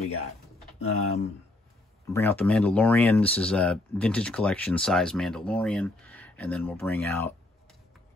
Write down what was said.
We got. Bring out the Mandalorian. This is a vintage collection size Mandalorian. And then we'll bring out